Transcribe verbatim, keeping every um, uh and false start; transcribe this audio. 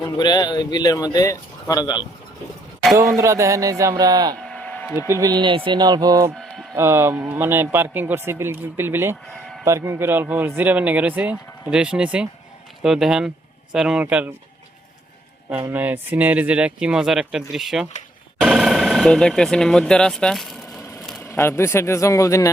করে ওই বিলের মধ্যে খরা জাল। তো বন্ধুরা দেখেন, এই যে আমরা যে পিলপিলি নিয়ে এসেছি না, অল্প আহ, মানে পার্কিং করছি, পিল- পিলপিলি পার্কিং করে অল্প জিরাবেন নিয়ে রয়েছি, রেস্ট নিছি। তো দেখেন চারমরকার মানে সিনারি যেটা, কি মজার একটা দৃশ্য। তো দেখতেছেন মধ্যে রাস্তা আর দুই সাইডে জঙ্গল দিন।